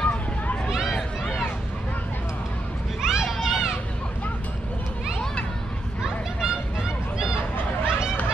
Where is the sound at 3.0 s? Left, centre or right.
Centre.